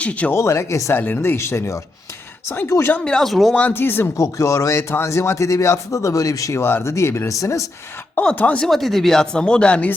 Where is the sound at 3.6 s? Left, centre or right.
Left.